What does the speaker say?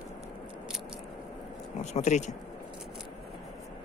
Вот, смотрите.